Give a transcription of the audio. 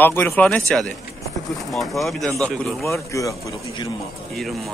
Ağ quyruqlar neçədir? Üstü 40 manata, bir dənə də ağ quyruq var, göy ağ quyruq 20 manata. 20 manat.